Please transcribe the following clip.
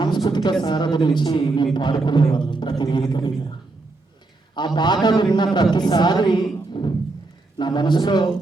సాంస్కృతిక సారథి నుంచి మేము పాడుకునేవాళ్ళం ప్రతి వేదిక మీద. ఆ పాట విన్న ప్రతిసారి నా మనసులో.